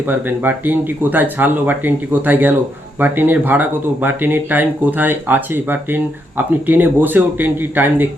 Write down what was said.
পারবেন, বা ট্রেনটি কোথায় ছাড়লো, বা ট্রেনটি কোথায় গেল, বা ট্রেনের ভাড়া কত, বা ট্রেনের টাইম কোথায় আছে, বা ট্রেন আপনি ট্রেনে বসেও ট্রেনটির টাইম দেখতে।